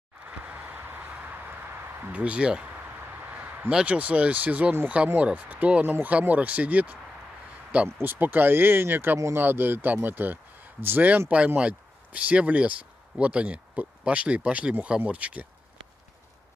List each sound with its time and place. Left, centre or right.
0.5 s a sound: right
2.1 s speech: centre
3.3 s a sound: right
3.8 s speech: right
8.0 s speech: right
11.2 s speech: right